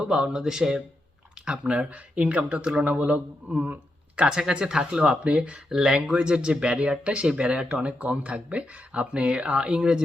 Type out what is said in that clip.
বা অন্য দেশে আপনার ইনকামটা তুলনামূলক কাছাকাছি থাকলেও আপনি ল্যাঙ্গুয়েজের যে ব্যারিয়ারটা, সেই ব্যারিয়ারটা অনেক কম থাকবে। আপনি ইংরেজি।